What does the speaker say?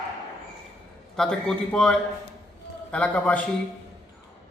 তাতে কতিপয় এলাকাবাসী।